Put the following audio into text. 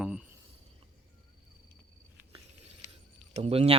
ต้องเบิ่งยา